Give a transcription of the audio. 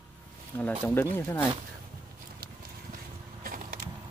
Là trồng đứng như thế này.